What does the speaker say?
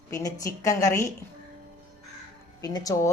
പിന്നെ ചിക്കൻ കറി, പിന്നെ ചോറ്.